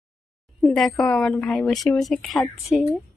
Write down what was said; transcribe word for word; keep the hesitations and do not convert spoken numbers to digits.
দেখো আমার ভাই বসে বসে খাচ্ছে।